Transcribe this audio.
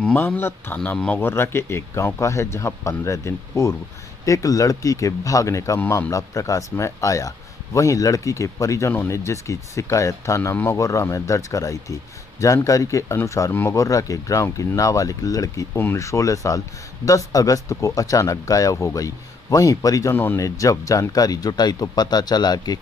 मामला थाना मगोर्रा के एक गांव का है, जहां 15 दिन पूर्व एक लड़की के भागने का मामला प्रकाश में आया। वहीं लड़की के परिजनों ने जिसकी शिकायत थाना मगोर्रा में दर्ज कराई थी। जानकारी के अनुसार मगोर्रा के गांव की नाबालिग लड़की उम्र 16 साल 10 अगस्त को अचानक गायब हो गई। वहीं परिजनों ने जब जानकारी जुटाई तो पता चला कि।